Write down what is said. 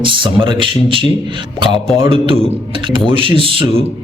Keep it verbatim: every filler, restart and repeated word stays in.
సంరక్షించి, కాపాడుతూ, పోషిస్తూ.